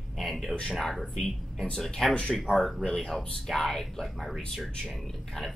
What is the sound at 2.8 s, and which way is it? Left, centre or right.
Speech, centre.